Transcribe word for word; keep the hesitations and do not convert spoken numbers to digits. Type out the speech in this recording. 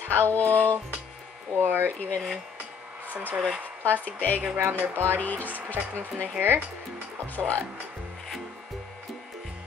Towel or even some sort of plastic bag around their body just to protect them from the hair helps a lot.